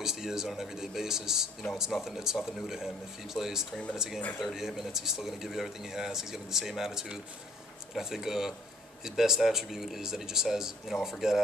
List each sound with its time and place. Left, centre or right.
0.0 s speech: centre